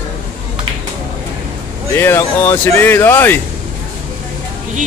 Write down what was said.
Tirang 11,000, oy!